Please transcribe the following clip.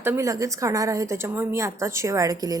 आता मी लगेच खाणार आहे, त्याच्यामुळे मी आताच शेव ॲड केलेली.